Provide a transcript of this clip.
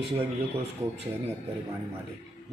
સિવાય બીજો કોઈ સ્કોપ છે નહીં અત્યારે પાણી માટે.